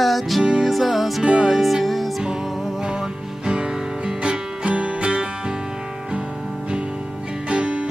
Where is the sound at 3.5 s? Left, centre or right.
Right.